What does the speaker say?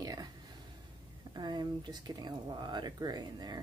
Yeah, I'm just getting a lot of gray in there.